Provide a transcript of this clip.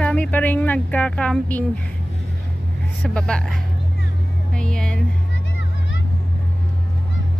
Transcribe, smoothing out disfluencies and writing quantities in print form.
Marami pa rin nagka-camping sa baba. Ayan.